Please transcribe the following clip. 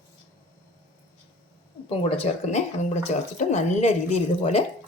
ഉപ്പും കൂടെ ചേർക്കുന്നേ. അതും കൂടെ ചേർത്തിട്ട് നല്ല രീതിയിൽ ഇതുപോലെ.